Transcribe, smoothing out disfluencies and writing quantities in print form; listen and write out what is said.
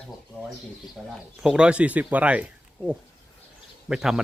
640กว่าไร่ 640กว่าไร่ โอ้ ไม่ธรรม